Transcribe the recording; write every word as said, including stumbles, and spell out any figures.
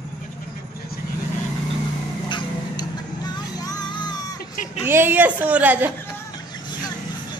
ये ये सूरज।